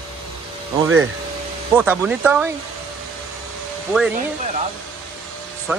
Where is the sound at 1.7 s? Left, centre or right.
Centre.